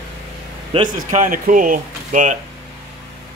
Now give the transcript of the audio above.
This is kind of cool, but